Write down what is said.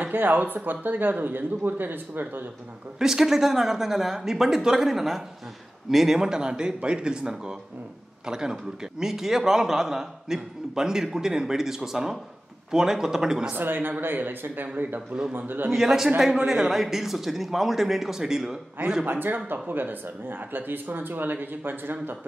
నాకే హౌస్ కొత్తది కాదు, ఎందుకు ఊరికే రిస్క్ పెడతావు చెప్పు నాకు. రిస్క్ ఎట్లయితే నాకు అర్థం కాలే. నీ బండి దొరకని నాన్న. నేనేమంటానా అంటే బయట తెలిసిందనుకో తలకాయ నొప్పులు ఊరికే. మీకు ఏ ప్రాబ్లం రాదునా, నీ బండి ఇరుక్కుంటే నేను బయట తీసుకొస్తాను, పోనే కొత్త బండి కొనిస్తాను. అసలు అయినా కూడా ఎలక్షన్ టైంలో ఈ డబ్బులు మందులు ఎలక్షన్ టైంలోనే కదా ఈ డీల్స్ వచ్చేది, నీకు మామూలు టైంలో ఏంటికి వస్తాయి డీల్? అయినా పంచడం తప్పు కదా సార్, అట్లా తీసుకొని వచ్చి వాళ్ళకి ఇచ్చి పంచడం తప్పు.